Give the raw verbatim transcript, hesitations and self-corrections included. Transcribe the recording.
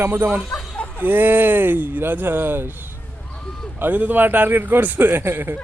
কামড় যেমন এই রাজহাঁস আর কিন্তু তোমার টার্গেট করছে।